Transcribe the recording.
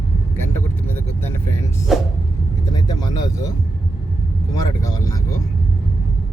గంట గుర్తు మీద గుద్దండి ఫ్రెండ్స్. ఇతనైతే మనోజ్ కుమారుడు కావాలి నాకు.